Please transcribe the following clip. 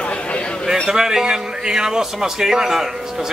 Det är tyvärr ingen av oss som har skrivit den här. Ska se.